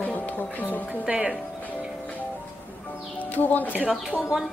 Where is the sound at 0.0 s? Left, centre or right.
Left.